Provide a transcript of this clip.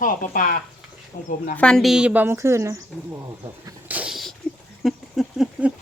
ท่อประปาของผมนะ ฟันดีอยู่บ่เมื่อคืนนะ บ่ครับ